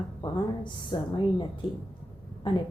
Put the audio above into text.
પણ સમય નથી. અને.